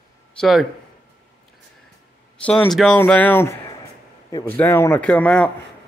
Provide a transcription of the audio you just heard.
So, sun's gone down. It was down when I come out.